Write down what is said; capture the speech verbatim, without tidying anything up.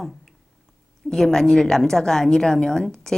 이게 만일 남자가 아니라면 제.